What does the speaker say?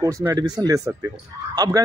Course में admission ले सकते हो। अब।